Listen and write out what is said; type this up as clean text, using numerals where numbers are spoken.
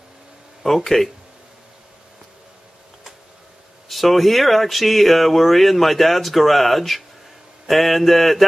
Okay. So here actually we're in my dad's garage, and